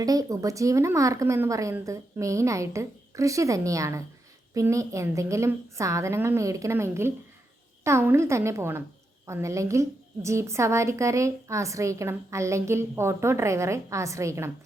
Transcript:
ഇവരുടെ ഉപജീവന മാർഗമെന്ന് പറയുന്നത് മെയിനായിട്ട് കൃഷി തന്നെയാണ്. പിന്നെ എന്തെങ്കിലും സാധനങ്ങൾ മേടിക്കണമെങ്കിൽ ടൗണിൽ തന്നെ പോകണം. ഒന്നല്ലെങ്കിൽ ജീപ്പ് സവാരിക്കാരെ ആശ്രയിക്കണം, അല്ലെങ്കിൽ ഓട്ടോ ഡ്രൈവറെ ആശ്രയിക്കണം.